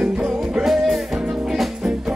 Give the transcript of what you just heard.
Glory.